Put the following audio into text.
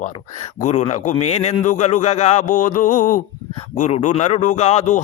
వారు. గురునకు మేనెందు గలుగగా బోదు, గురుడు నరుడు కాదు.